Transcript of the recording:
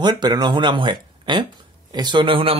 Mujer, pero no es una mujer, ¿eh? Eso no es una